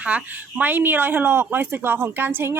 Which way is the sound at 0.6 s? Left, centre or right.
Right.